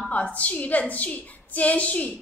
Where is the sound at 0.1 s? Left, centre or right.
Left.